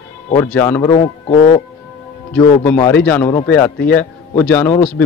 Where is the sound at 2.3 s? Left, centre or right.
Centre.